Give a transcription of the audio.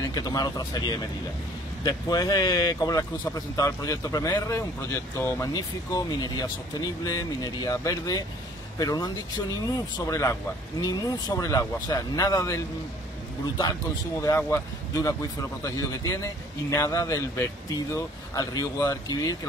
Tienen que tomar otra serie de medidas. Después, Cobre Las Cruces ha presentado el proyecto PMR, un proyecto magnífico, minería sostenible, minería verde, pero no han dicho ni mu sobre el agua, ni mu sobre el agua, o sea, nada del brutal consumo de agua de un acuífero protegido que tiene y nada del vertido al río Guadalquivir. Que